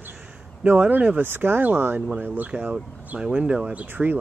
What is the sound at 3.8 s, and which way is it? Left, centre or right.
Speech, right.